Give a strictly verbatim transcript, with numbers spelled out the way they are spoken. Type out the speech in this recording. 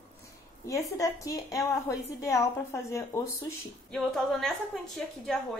E esse daqui é o arroz ideal pra fazer o sushi. E eu vou estar usando essa quantia aqui de arroz.